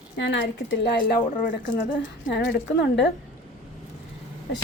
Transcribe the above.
ഞാനായിരിക്കത്തില്ല എല്ലാ ഓർഡറും എടുക്കുന്നത്, ഞാനും എടുക്കുന്നുണ്ട്. പക്ഷേ.